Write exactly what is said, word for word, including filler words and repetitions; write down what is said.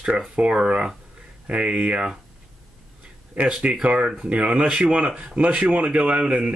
For uh, a uh, S D card, you know, unless you wanna, unless you wanna go out and,